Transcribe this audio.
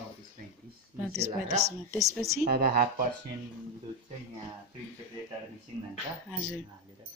34-35। 34-35मा। त्यसपछि? अब 0.5% दुध चाहिँ यहाँ cream separator machine भन्छ। हालेर।